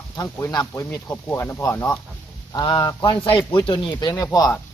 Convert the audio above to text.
ทั้งปุ๋ยน้ำปุ๋ยมีดควบคู่กันนะพ่อเนาะ ก่อนใส่ปุ๋ยตัวนี้เป็นยังไงพ่อ